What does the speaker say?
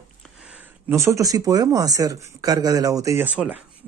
Nosotros sí podemos hacer carga de la botella sola.